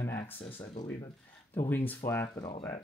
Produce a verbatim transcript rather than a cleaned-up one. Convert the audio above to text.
Axis, I believe it. The wings flap and all that.